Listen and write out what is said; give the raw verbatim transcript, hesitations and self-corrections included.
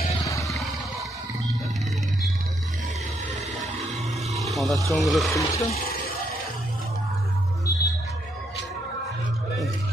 Mother চোঙগুলো খুলছে।